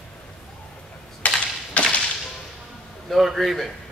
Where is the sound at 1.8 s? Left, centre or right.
Left.